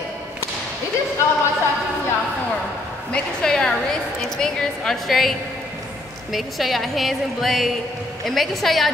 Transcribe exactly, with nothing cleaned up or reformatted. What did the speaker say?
It's just all about y'all keeping y'all form. Making sure y'all wrists and fingers are straight. Making sure y'all hands and blade. And making sure y'all